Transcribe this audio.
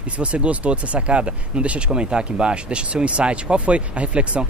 E se você gostou dessa sacada, não deixa de comentar aqui embaixo, deixa o seu insight, qual foi a reflexão.